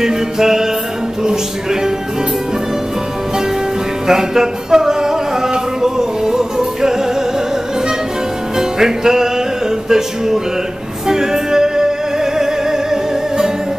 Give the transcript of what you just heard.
Tantos segredos e tanta palavra louca, em tanta jura que fez.